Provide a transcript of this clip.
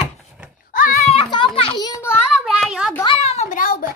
Ai, é só o carrinho do Alan Brown. Eu adoro Alan Brown.